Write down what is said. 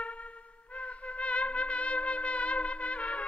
(no speech)